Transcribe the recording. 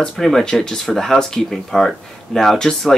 That's pretty much it just for the housekeeping part. Now, just